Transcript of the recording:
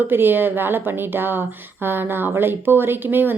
பெரிய வேலை பண்ணிட்டா, நான் அவளை இப்போ வரைக்குமே.